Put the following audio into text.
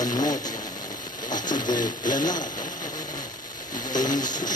În mod atât de plenar, pe însuși.